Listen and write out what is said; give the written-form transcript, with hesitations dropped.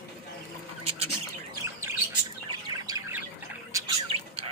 (no speech)